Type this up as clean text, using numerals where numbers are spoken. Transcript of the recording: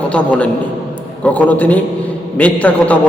কথা বলেননি, কখনো তিনি মিথ্যা কথা।